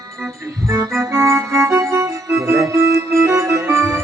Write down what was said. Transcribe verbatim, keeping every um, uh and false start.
లే.